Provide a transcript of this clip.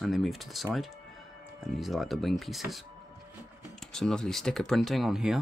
And they move to the side. And these are like the wing pieces. Some lovely sticker printing on here.